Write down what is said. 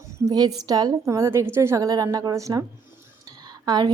Veg ডাল, তোমরা তো দেখেছো সকালে রান্না করেছিলাম। আর।